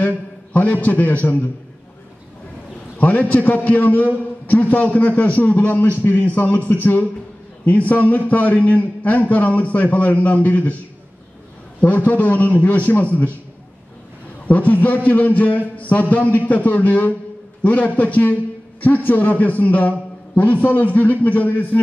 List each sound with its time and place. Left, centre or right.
0.5 s a sound: left
0.8 s a man's voice: left
3.0 s a man's voice: left
11.8 s a man's voice: left
14.5 s a man's voice: left